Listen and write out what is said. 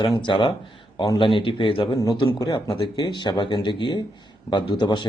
সুতরাং যারা অনলাইনে এটি পেয়ে যাবেন, নতুন করে আপনাদেরকে সেবা কেন্দ্রে গিয়ে বা দূতাবাসে।